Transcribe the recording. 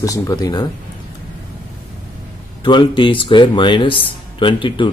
Question பார்த்தீங்கன்னா 12t square minus 22.